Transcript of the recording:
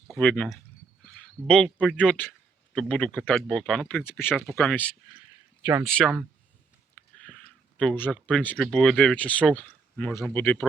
Видно. Болт пойдет, то буду катать болта. Ну, в принципе, сейчас пока тям-сям, то вже, в принципе, було 9 часов, можна буде.